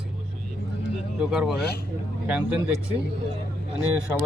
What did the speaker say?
ঢোকার পরে ক্যাম্পেইন দেখছি, মানে সবাই।